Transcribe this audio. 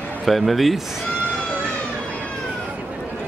Families.